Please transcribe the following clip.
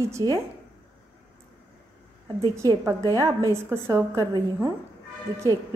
लीजिए। अब देखिए पक गया। अब मैं इसको सर्व कर रही हूँ। देखिए एक।